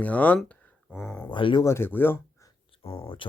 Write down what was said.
완료가 되고요.